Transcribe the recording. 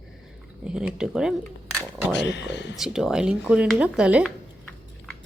এখানে একটু করে অয়েল করে দিচ্ছি, একটু অয়েলিং করে নিলাম, তাহলে।